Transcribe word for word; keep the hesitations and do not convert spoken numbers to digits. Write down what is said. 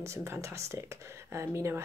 Some fantastic uh, amino